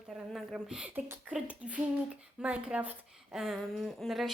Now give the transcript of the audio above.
Teraz nagram taki krótki filmik Minecraft. Na razie.